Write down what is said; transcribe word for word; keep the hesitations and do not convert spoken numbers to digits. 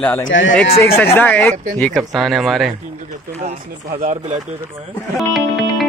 एक से एक सजदा एक। ये कप्तान है हमारे। हजार।